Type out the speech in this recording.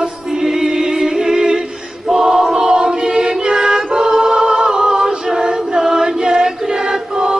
Помоги мне, Боже, да не крепко.